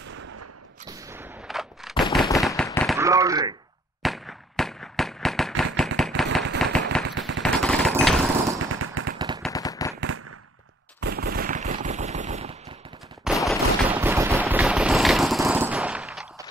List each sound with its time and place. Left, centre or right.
0.8 s gunshot: centre
2.4 s firecracker: centre
3.0 s a sound: centre
4.0 s fireworks: centre
5.6 s a sound: centre
6.6 s firecracker: centre
7.1 s machine gun: right
7.4 s machine gun: centre
7.9 s lawn mower: centre
8.6 s a sound: right
9.5 s machine gun: centre
9.9 s firecracker: right
11.0 s machine gun: right
13.5 s a sound: centre